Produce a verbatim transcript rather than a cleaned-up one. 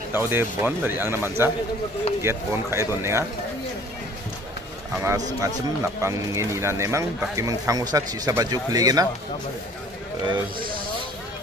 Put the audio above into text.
Taude bon dari angna manja gate bon khai donenga anga singachim napangeni nina nemang dakimang thangosa chisa baju khulegena.